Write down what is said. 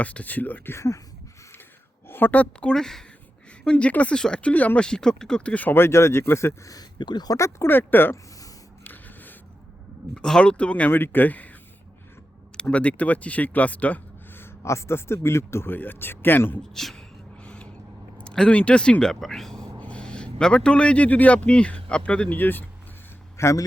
ক্লাসটা ছিল আর কি। হ্যাঁ, হঠাৎ করে এবং যে ক্লাসে অ্যাকচুয়ালি আমরা শিক্ষক টিক্ষক থেকে সবাই যারা যে ক্লাসে করি, হঠাৎ করে একটা ভারত এবং আমেরিকায় আমরা দেখতে পাচ্ছি সেই ক্লাসটা আস্তে আস্তে বিলুপ্ত হয়ে যাচ্ছে। কেন হচ্ছে? একদম ইন্টারেস্টিং ব্যাপার। ব্যাপারটা হলো এই যে যদি আপনি আপনাদের নিজের ফ্যামিলি।